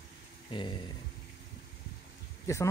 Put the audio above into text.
でその